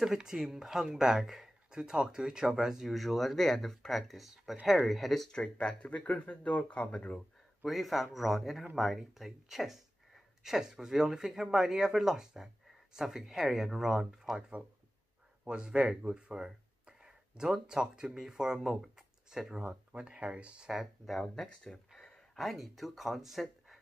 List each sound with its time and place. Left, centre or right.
0.0 s speech: centre
5.6 s speech: left
7.6 s speech: centre
15.4 s speech: centre
18.8 s a sound: centre
19.6 s speech: right
20.7 s speech: centre
21.5 s a sound: centre
22.4 s speech: centre